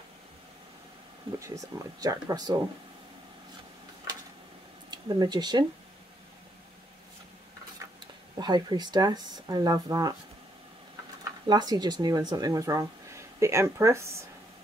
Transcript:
Which is my Jack Russell. The Magician. The High Priestess. I love that. Lassie just knew when something was wrong. The Empress.